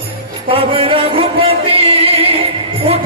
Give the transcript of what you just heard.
तब रघुपति।